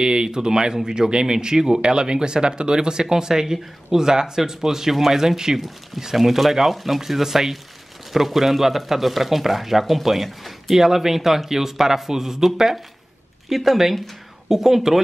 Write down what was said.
e tudo mais, um videogame antigo, ela vem com esse adaptador e você consegue usar seu dispositivo mais antigo. Isso é muito legal, não precisa sair procurando o adaptador para comprar, já acompanha. E ela vem então aqui os parafusos do pé e também o controle.